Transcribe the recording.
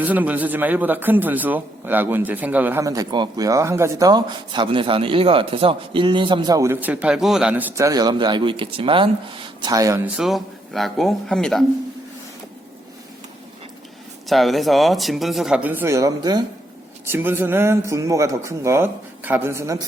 분수는 분수지만 1보다 큰 분수라고 이제 생각을 하면 될 것 같고요. 한 가지 더, 4분의 4는 1과 같아서 1, 2, 3, 4, 5, 6, 7, 8, 9라는 숫자를 여러분들 알고 있겠지만 자연수라고 합니다. 자, 그래서 진분수, 가분수 여러분들 진분수는 분모가 더 큰 것, 가분수는